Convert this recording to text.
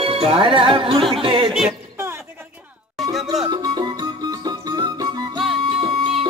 बारा भूत के।